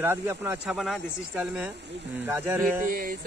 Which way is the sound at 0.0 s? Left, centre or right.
Centre.